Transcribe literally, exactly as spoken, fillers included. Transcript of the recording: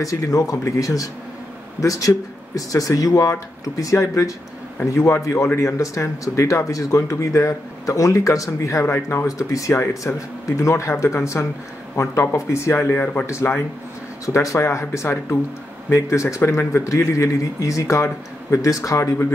Basically no complications. This chip is just a U A R T to P C I bridge, and U A R T we already understand. So data which is going to be there. The only concern we have right now is the P C I itself. We do not have the concern on top of P C I layer what is lying. So that's why I have decided to make this experiment with really really easy card. With this card you will be